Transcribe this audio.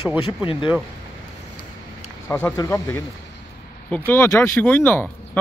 50분인데요. 살살 들어가면 되겠네. 복동아 잘 쉬고 있나?